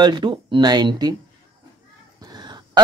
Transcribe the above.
To 90।